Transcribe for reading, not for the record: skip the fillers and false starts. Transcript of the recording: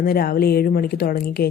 രാവിലെ 7 മണിക്ക് തുടങ്ങിക്കഴിഞ്ഞാൽ.